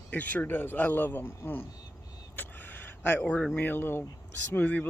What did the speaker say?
It sure does. I love them. I ordered me a little smoothie.